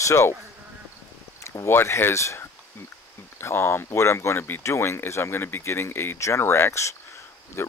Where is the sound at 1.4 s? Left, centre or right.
Left.